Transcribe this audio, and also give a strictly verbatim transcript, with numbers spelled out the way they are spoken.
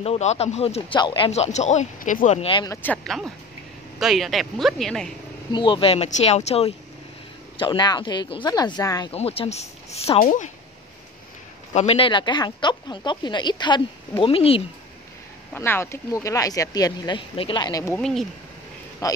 Đâu đó tầm hơn chục chậu em dọn chỗ ấy. Cái vườn của em nó chật lắm rồi. Cây nó đẹp mướt như thế này, mua về mà treo chơi. Chậu nào cũng thế, cũng rất là dài, có một trăm sáu mươi. Còn bên đây là cái hàng cốc, hàng cốc thì nó ít thân, bốn mươi nghìn. Bạn nào thích mua cái loại rẻ tiền thì lấy, lấy cái loại này bốn mươi nghìn. Nó